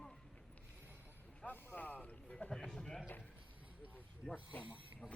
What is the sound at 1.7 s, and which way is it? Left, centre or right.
Music, left.